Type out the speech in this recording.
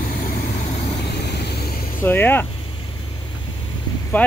So yeah,